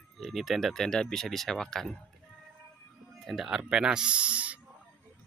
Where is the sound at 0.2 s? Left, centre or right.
Centre.